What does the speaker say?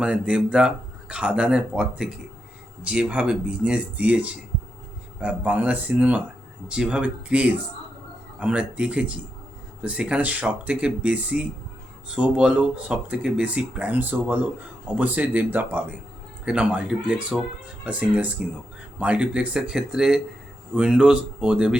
মানে দেবদা খাদানের পর থেকে যেভাবে বিজনেস দিয়েছে বা বাংলা সিনেমা যেভাবে ক্রেজ আমরা দেখেছি, তো সেখানে সবথেকে বেশি শো বলো, সবথেকে বেশি প্রাইম শো বলো, অবশ্যই দেবদা পাবে। সেটা মাল্টিপ্লেক্স হোক বা সিঙ্গেল স্ক্রিন হোক। মাল্টিপ্লেক্সের ক্ষেত্রে উইন্ডোজ ও দেবী।